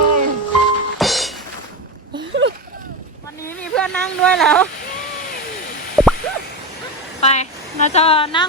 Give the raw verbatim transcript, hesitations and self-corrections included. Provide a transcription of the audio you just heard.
วันนี้มีเพื่อนนั่งด้วยแล้ว ไป เราจะนั่ง